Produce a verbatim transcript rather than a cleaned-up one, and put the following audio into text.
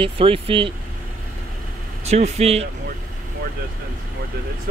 Three feet, two feet. More, more distance, more distance.